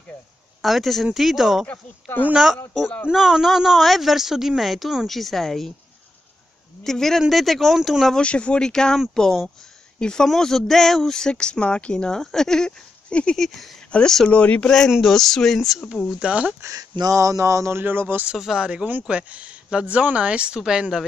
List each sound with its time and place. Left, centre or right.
0.6 s speech: centre
1.7 s speech: left
3.1 s speech: centre
6.8 s speech: centre
8.2 s speech: centre
13.4 s speech: centre; by 14.7 s left
15.0 s speech: centre
16.2 s speech: right
16.6 s speech: right
18.4 s speech: centre